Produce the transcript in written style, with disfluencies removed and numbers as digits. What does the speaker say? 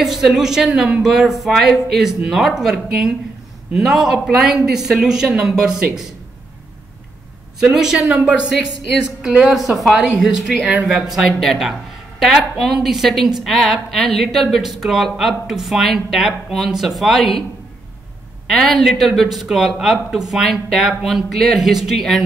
If solution number 5 is not working, now applying the solution number 6. Solution number 6 is clear Safari history and website data. Tap on the settings app and little bit scroll up to find tap on Safari, and little bit scroll up to find tap on clear history and